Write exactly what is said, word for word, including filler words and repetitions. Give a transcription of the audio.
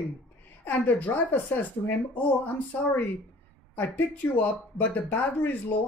And the driver says to him, "Oh, I'm sorry. I picked you up, but the battery is low.